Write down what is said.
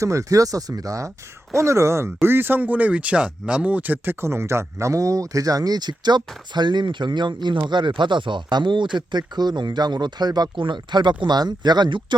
말씀을 드렸었습니다. 오늘은 의성군에 위치한 나무 재테크 농장, 나무 대장이 직접 산림 경영 인허가를 받아서 나무 재테크 농장으로 탈바꿈한 약 한